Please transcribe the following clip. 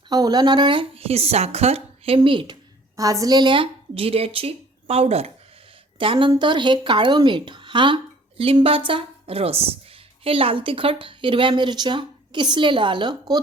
हा ओला नारळ आहे, ही साखर, हे मीठ, भाजलेल्या जिऱ्याची पावडर, त्यानंतर हे काळं मीठ, हा लिंबाचा रस, हे लाल तिखट, हिरव्या मिरच्या, किसलेलं आलं.